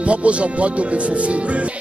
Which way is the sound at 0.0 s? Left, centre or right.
Right.